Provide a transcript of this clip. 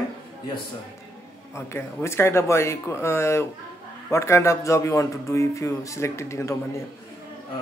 Yes, sir. Okay. Which kind of what kind of job you want to do if you selected in Romania?